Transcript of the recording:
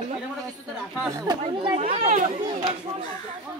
এটা মনে কিছুতে রাখা আছে।